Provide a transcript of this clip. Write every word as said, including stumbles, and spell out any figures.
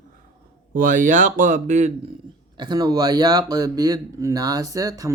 ওয়ায়াকবিদ, এখানে ওয়ায়াকবিদ না আছে।